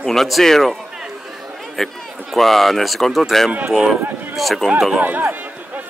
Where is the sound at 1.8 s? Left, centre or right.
Centre.